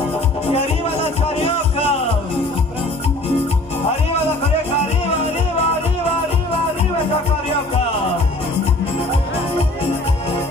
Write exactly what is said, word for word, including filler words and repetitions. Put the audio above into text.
Y arriba la carioca. Arriba la carioca, arriba, arriba, arriba, arriba, arriba esa carioca.